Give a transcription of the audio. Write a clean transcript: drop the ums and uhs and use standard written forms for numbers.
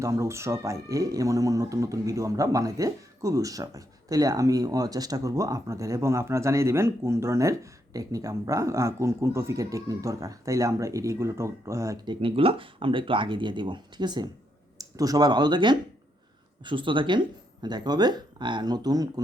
আমরা উৎসাহ পাই, এই এমন এমন নতুন নতুন ভিডিও আমরা বানাইতে খুবই উৎসাহ পাই। তাহলে আমি চেষ্টা করব আপনাদের, এবং আপনারা জানিয়ে দেবেন কোন ধরনের টেকনিক আমরা কোন কোন টপিকের টেকনিক দরকার, তাইলে আমরা এইগুলো টেকনিকগুলো আমরা একটু আগে দিয়ে দেবো, ঠিক আছে? তো সবাই ভালো থাকেন, সুস্থ থাকেন, দেখা হবে নতুন কোনো।